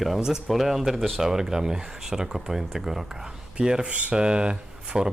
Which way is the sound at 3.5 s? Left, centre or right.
Right.